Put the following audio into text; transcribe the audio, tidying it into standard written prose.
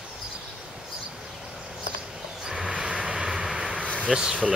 This